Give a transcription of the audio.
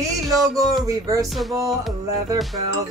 Lelogo reversible leather belt.